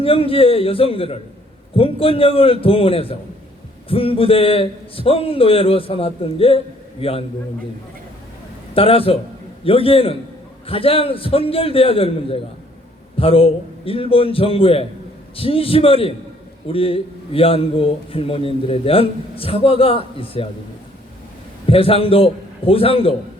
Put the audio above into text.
영지의 여성들을 공권력을 동원해서 군부대의 성노예로 삼았던 게 위안부 문제입니다. 따라서 여기에는 가장 선결돼야 될 문제가 바로 일본 정부의 진심 어린 우리 위안부 할머님들에 대한 사과가 있어야 됩니다. 배상도 보상도.